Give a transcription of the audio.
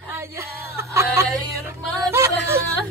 Aja air mata.